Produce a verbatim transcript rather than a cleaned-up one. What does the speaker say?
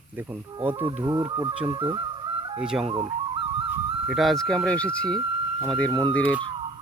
দেখুন কত দূর পর্যন্ত এই জঙ্গল। এটা আজকে আমরা এসেছি আমাদের মন্দিরের।